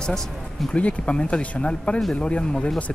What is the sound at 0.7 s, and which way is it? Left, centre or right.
Speech, left.